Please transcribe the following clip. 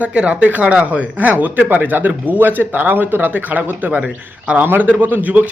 থাকে রাতে খাড়া হয়। হ্যাঁ, হতে পারে, যাদের বউ আছে তারা হয়তো রাতে খাড়া করতে পারে, আর আমাদের মতন যুবক।